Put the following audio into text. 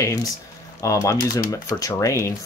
games. I'm using them for terrain.